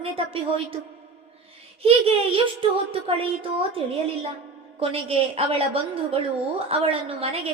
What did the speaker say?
ತಪ್ಪಿ ಹೋಯಿತು. ಹೀಗೆ ಎಷ್ಟು ಹೊತ್ತು ಕಳೆಯಿತೋ ತಿಳಿಯಲಿಲ್ಲ. ಕೊನೆಗೆ ಅವಳ ಬಂಧುಗಳು ಅವಳನ್ನು ಮನೆಗೆ.